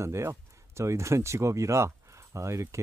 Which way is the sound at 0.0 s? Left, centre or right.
Right.